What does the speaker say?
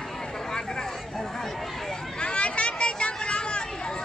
Mga tatay.